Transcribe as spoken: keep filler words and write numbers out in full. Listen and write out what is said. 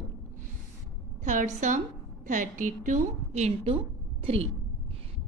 Third sum, thirty-two into three.